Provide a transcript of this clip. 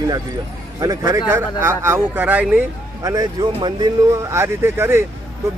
નાખ્યું છે. અને ખરેખર આવું કરાય નહીં. અને જો મંદિરનું આ રીતે કરી તો.